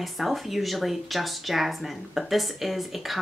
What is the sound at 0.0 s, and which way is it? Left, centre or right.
Speech, centre.